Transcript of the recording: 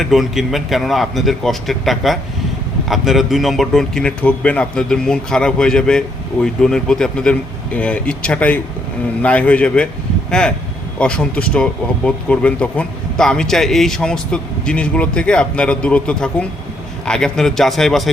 Drone কিনবেন, কেননা আপনাদের কষ্টের টাকা। আপনারা 2 নম্বর ড্রোন কিনে ঠকবেন, আপনাদের মন খারাপ হয়ে যাবে, ওই ড্রোনের প্রতি আপনাদের ইচ্ছাটাই নাই হয়ে যাবে, হ্যাঁ, অসন্তুষ্ট বোধ করবেন তখন। তো আমি চাই এই সমস্ত জিনিসগুলো থেকে আপনারা দূরত্ব থাকুন, আগে আপনারা যাচাই বাছাই।